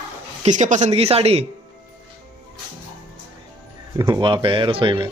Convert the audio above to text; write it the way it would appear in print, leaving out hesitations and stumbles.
किसके पसंद की साड़ी? वहां पे है रसोई में।